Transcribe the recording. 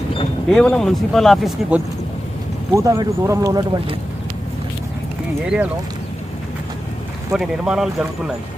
కేవలం మున్సిపల్ ఆఫీస్కి కూతవేటు దూరంలో ఉన్నటువంటి ఈ ఏరియాలో కొన్ని నిర్మాణాలు జరుగుతున్నాయి.